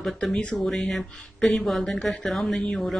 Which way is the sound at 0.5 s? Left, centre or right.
Centre.